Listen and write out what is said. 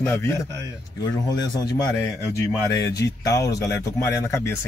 Na vida. E hoje um rolezão de Marea, de Taurus, galera. Tô com maré na cabeça.